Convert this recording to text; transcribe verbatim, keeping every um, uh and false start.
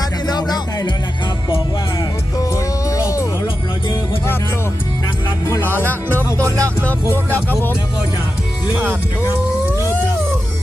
นี่เริ่มแล้ว ใกล้แล้วนะครับ บอกว่า โอ้โห คนรอบเรารอบเราเยอะเพราะฉะนั้นนางรำของเรา เอาละเริ่มต้นแล้วเริ่มต้นแล้วครับผม แล้วก็จะเริ่มนะครับเริ่มรำ